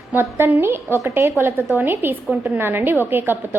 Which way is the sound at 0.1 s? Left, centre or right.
Right.